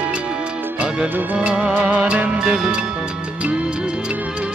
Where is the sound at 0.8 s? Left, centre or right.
Right.